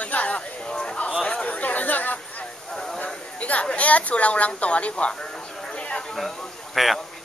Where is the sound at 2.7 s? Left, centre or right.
Centre.